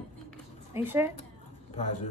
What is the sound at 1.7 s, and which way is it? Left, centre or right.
Speech, centre.